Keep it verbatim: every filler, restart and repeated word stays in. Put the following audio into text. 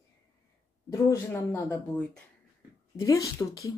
Дрожжи нам надо будет две штуки.